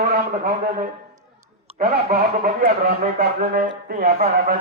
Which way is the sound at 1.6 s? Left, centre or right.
Right.